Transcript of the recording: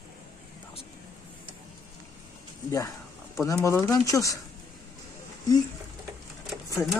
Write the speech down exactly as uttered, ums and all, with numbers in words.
Ya, ponemos los ganchos y frenamos.